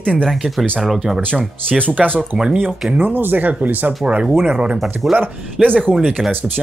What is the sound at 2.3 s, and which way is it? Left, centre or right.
Speech, centre.